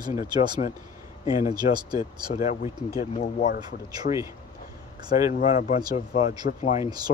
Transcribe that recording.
An adjustment and adjust it so that we can get more water for the tree, because I didn't run a bunch of dripline